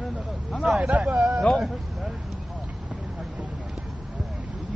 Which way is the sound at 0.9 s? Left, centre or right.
Right.